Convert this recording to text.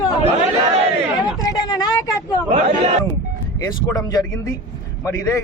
రేవంత్ రెడ్డి అన్న నాయకత్వం. వేసుకోవడం జరిగింది. మరి ఇదే.